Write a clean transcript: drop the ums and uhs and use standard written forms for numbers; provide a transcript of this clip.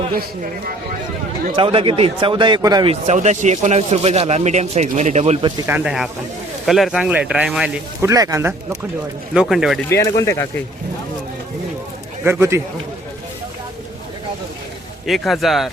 14 किती? 1419, 1419 रुपये झाला. मीडियम साईज मध्ये डबल पत्ती कांदा आहे आपण. कलर चांगला आहे, ड्राय माल आहे. कुठला आहे कांदा? लोखंडेवाडी. लोखंडेवाडी. बियाणं कोणते काका? घरगुती. 1000.